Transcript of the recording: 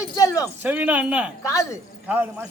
செல்வம். செவினா என்ன? காது. காது.